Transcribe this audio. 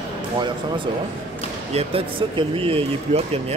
Ouais, il ressemble à ça, ouais. Il y a peut-être ça que lui, il est plus haut que le mien.